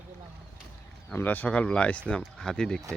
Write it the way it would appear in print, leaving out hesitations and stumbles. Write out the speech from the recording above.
আমরা সকালবেলা আসলাম হাতি দেখতে।